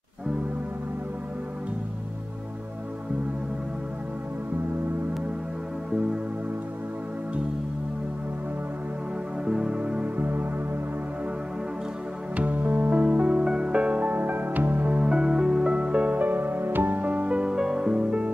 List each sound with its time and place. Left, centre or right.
9.4 s music: centre
10.1 s music: right
12.4 s music: right
15.0 s music: centre